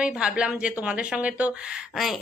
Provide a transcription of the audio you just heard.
আমি ভাবলাম যে তোমাদের সঙ্গে তো